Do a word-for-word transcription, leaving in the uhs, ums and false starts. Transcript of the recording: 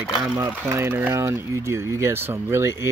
I'm not playing around. You do. You get some really